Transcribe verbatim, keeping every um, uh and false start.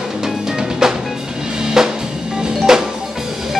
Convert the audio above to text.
(no speech)